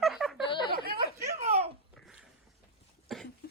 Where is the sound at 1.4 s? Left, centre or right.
Centre.